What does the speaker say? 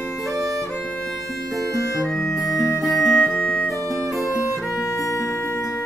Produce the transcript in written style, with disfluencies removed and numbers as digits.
(no speech)